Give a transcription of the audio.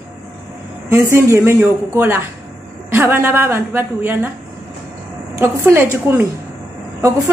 Ensimbi emenya okukola, abaana b'abantu batuuyana okufuna 100.